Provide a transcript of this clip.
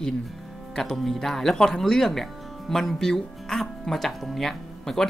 อินกับตรงนี้ได้ แล้วพอทั้งเรื่องเนี่ยมันบิวอัพมาจากตรงเนี้ยเหมือนกับว่า